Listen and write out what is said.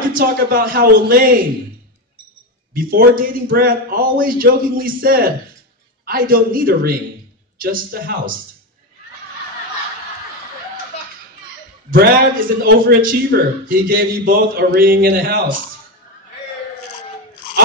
Could talk about how Elaine, before dating Brad, always jokingly said, "I don't need a ring, just a house." Brad is an overachiever. He gave you both a ring and a house.